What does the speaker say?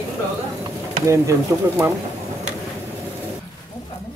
Nêm thêm chút nước mắm.